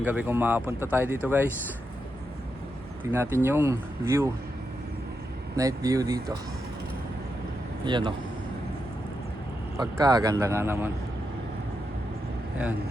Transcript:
Gabi kung makapunta tayo dito, guys. Tingnan natin yung view. Night view dito. Ayan o. Pagkaganda nga naman. Ayan.